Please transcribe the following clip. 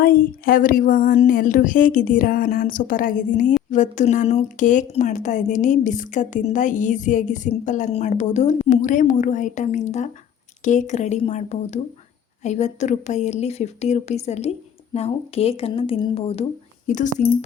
Hi everyone, ಎಲ್ಲರೂ ಹೇಗಿದ್ದೀರಾ? ನಾನು ಸೂಪರ್ ಆಗಿದ್ದೀನಿ. ಇವತ್ತು ನಾನು ಕೇಕ್ ಮಾಡ್ತಾ ಇದ್ದೀನಿ. ಬಿಸ್ಕತ್ತಿಂದ ಈಸಿಯಾಗಿ ಸಿಂಪಲ್ಲಾಗಿ ಮಾಡ್ಬೋದು. ಮೂರೇ ಮೂರು ಐಟಮಿಂದ ಕೇಕ್ ರೆಡಿ ಮಾಡ್ಬೋದು. 50 ರೂಪಾಯಿಯಲ್ಲಿ, 50 ರುಪೀಸಲ್ಲಿ ನಾವು ಕೇಕನ್ನು ತಿನ್ಬೋದು. ಇದು ಸಿಂಪಲ್.